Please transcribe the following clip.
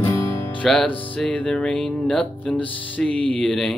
Try to say there ain't nothing to see, it ain't.